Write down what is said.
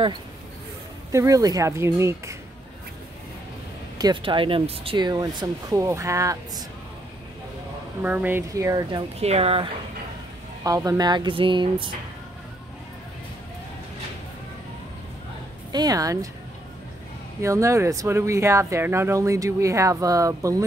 They really have unique gift items too, and some cool hats. Mermaid here, don't care. All the magazines. And you'll notice, what do we have there? Not only do we have a balloon.